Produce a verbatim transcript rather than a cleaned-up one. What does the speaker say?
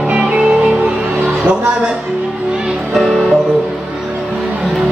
ลองได้ไหม ลองดู